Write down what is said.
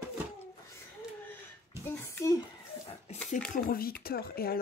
Ici, c'est pour Victor. Et alors,